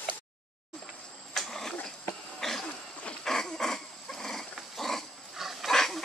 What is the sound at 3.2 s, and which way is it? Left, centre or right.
Dog, centre.